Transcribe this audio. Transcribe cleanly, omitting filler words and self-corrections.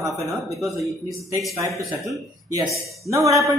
Half an hour, because it takes time to settle. Yes. Now what happened?